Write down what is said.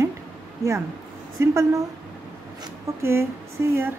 M. Simple, no? Okay, see here.